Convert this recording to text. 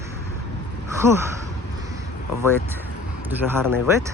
Фух. Вид. Дуже гарний вид.